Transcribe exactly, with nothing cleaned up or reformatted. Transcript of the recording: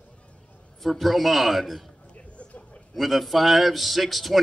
For Pro Mod with a five six twenty.